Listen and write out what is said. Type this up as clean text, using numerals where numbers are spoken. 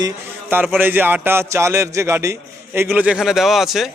তারপরে এই যে আটা চালের যে গাড়ি, এইগুলো যেখানে দেওয়া আছে।